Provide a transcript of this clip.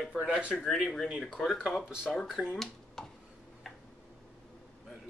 For our next ingredient, we're going to need a quarter cup of sour cream. Measure